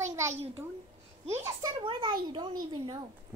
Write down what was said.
That you don't. You just said a word that you don't even know.